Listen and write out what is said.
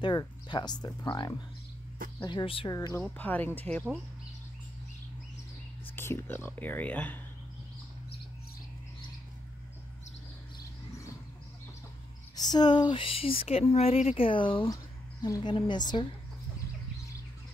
They're past their prime. But here's her little potting table. It's a cute little area. So she's getting ready to go. I'm gonna miss her.